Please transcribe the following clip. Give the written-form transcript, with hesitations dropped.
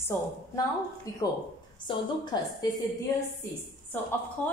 So now we go. So Lucas, they say, dear sis. So of course.